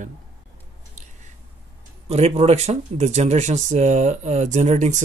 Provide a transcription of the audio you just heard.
Reproduction, the generations generating.